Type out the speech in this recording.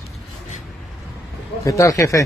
¿Qué tal, jefe?